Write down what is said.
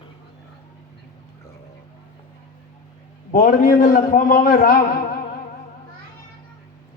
બોર્ડની અંદર લખવામાં આવે રામ.